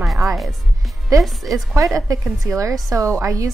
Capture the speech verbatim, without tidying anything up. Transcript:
My eyes. This is quite a thick concealer, so I use